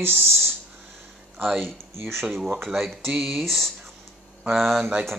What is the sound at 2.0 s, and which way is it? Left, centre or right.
Speech, right.